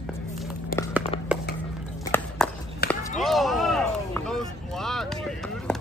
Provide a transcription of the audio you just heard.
Oh, those blocks, dude.